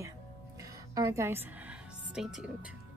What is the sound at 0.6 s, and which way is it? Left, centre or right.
Music, centre.